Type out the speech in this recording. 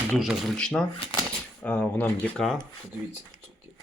Дуже зручна, вона м'яка. Подивіться, тут.